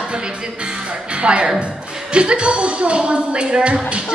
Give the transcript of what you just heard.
But they didn't start the fire. Just a couple short months later,